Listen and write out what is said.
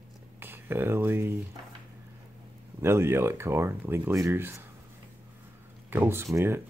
Kelly. Another Yelich card. League leaders. Goldsmith.